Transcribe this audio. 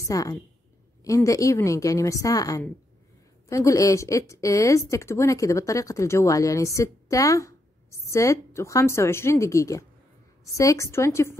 مساء. In the evening يعني مساء. فنقول إيش؟ It is، تكتبونها كذا بطريقة الجوال، يعني 6 6:25، 6:25.